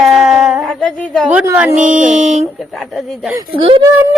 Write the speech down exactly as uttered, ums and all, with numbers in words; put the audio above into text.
Good morning. Good.